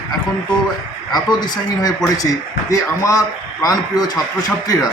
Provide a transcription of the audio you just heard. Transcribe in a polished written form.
এখন তো এত দিশাহীন হয়ে পড়েছি যে আমার প্রাণপ্রিয় ছাত্রছাত্রীরা।